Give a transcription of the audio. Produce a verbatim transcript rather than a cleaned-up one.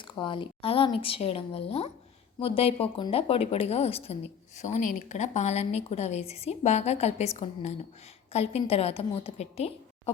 చేసుకోవాలి. అలా మిక్స్ చేయడం వల్ల ముద్ద అయిపోకుండా పొడి పొడిగా వస్తుంది. సో నేను ఇక్కడ పాలన్నీ కూడా వేసేసి బాగా కలిపేసుకుంటున్నాను. కలిపిన తర్వాత మూత పెట్టి.